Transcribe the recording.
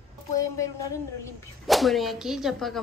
Pueden ver un alondrón limpio. Bueno, y aquí ya apagamos.